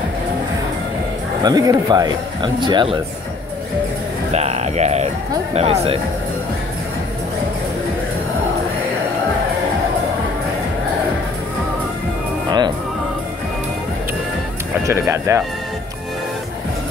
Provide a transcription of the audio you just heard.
Let me get a bite. I'm jealous. Nah, go ahead. Let me see. Oh. I should have got that.